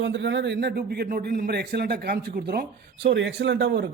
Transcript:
வந்துட்டோம்னா என்ன டூப்ளிகேட் நோட்டுன்னு இந்த மாதிரி எக்ஸலண்ட்டாக காமிச்சு கொடுத்துரும். ஸோ ஒரு எக்ஸலண்ட்டாகவும் இருக்கும்.